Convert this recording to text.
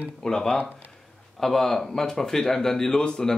Oder war. Aber manchmal fehlt einem dann die Lust und dann